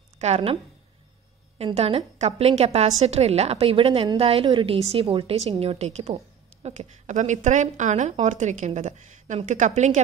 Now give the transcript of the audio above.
കാരണം എന്താണ്? Coupling capacitor ഇല്ല. അപ്പോൾ ഇവിടെ നിന്ന് എന്തായാലും ഒരു DC voltage ഇങ്ങോട്ടേക്ക് പോകും. ഓക്കെ, അപ്പം ഇത്രയും ആണ് ഓർത്തിരിക്കേണ്ടത്. നമുക്ക് കപ്ലിംഗ്.